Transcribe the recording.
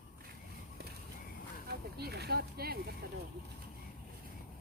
เอาตะกี้ก็ซอดแจ้งกับตะโดง